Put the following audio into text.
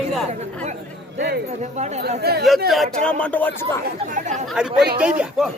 எத்தாச்சுனா மண்டை வச்சுக்கோ. அது போய் செய்தியா?